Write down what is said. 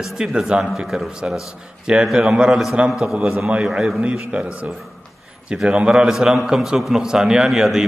دستي د ځان فکر ورسره سو چې پیغمبر علیه السلام ته خو به زما یو عیب نه وي ښکاره سوی، چې پیغمبر علیه السلام کوم څوک نقصانیان یادوي.